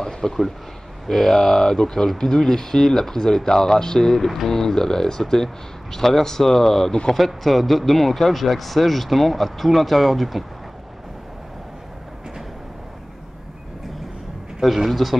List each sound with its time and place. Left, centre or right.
0.0 s a sound: centre
1.0 s speech: centre
7.2 s speech: centre
14.6 s speech: centre